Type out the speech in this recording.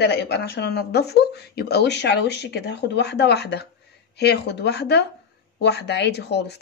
لا، يبقى أنا عشان انضفه يبقى وش على وش كده، هاخد واحدة واحدة، هاخد واحدة واحدة عادي خالص.